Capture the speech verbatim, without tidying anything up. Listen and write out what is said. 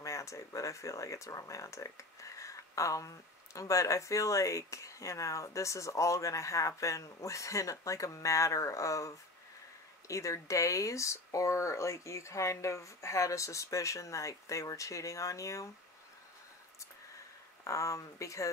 Romantic, but I feel like it's romantic. Um, but I feel like, you know, this is all gonna happen within like a matter of either days or like you kind of had a suspicion that they were cheating on you. Um, because